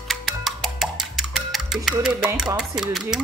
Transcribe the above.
Misture bem com auxílio de um